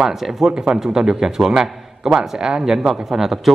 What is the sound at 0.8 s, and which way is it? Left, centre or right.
Speech, right.